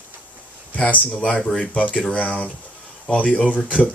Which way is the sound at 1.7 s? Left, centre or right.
Left.